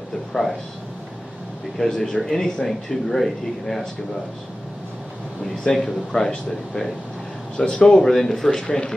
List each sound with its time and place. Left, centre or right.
0.3 s speech: centre
1.8 s speech: centre
5.4 s speech: centre